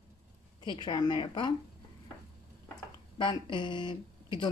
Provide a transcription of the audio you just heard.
Tekrar merhaba. Ben bidon.